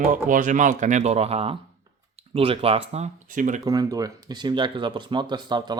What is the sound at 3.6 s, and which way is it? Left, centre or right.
Speech, centre.